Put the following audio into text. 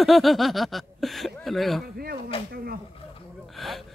อะไรครับ គ្នាបងទៅនោះ។